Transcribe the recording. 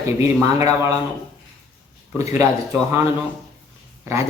કે વીર માંગડાવાળાનો, પૃથ્વીરાજ ચૌહાણનો, રાજા.